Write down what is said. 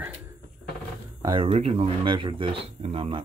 I originally measured this, and I'm not